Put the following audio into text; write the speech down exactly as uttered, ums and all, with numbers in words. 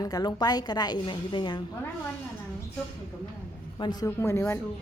ก็ลงไปก็ได้อีแม่สิเป็นหยัง บ่แล้ววันนั้นน่ะวันศุกร์นี่ก็เมื่อ วันศุกร์มื้อนี้วัน